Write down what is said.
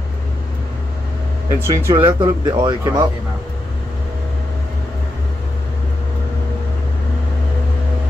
And swing to your left a little bit. Oh, it came out. Came out.